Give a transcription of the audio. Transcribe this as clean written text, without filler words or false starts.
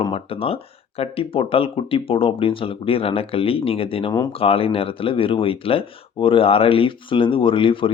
மட்டும்தான். கட்டி போட்டால் குட்டி போடும் அப்படின்னு சொல்லக்கூடிய ரணக்கல்லி நீங்கள் தினமும் காலை நேரத்தில் வெறும் வயிற்றில் ஒரு அரை லீஃப்லேருந்து ஒரு லீஃப் வரையும்.